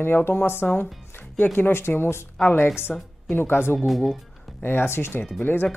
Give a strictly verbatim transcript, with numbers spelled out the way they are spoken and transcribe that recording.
E automação, e aqui nós temos Alexa e no caso o Google é, Assistente, beleza?